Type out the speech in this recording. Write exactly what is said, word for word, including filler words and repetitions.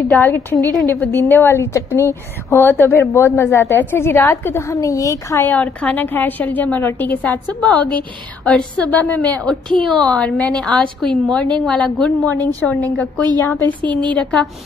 डाल के ठंडी ठंडी पुदीने वाली चटनी हो तो फिर बहुत मज़ा आता है। अच्छा जी, रात को तो हमने ये खाया और खाना खाया शलजम और रोटी के साथ। सुबह हो गई और सुबह में मैं उठी हूँ और मैंने आज कोई मॉर्निंग वाला गुड मॉर्निंग शॉर्निंग का कोई यहाँ पे सीन नहीं रखा।